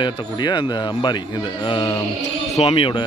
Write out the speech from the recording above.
ஏற்றக்கூடிய அந்த அம்பாரி, இது சுவாமியோட.